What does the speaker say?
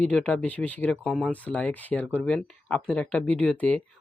ভিডিওটা বেশি বেশি করে comments, like, share করবেন। আপনার একটা ভিডিওতে।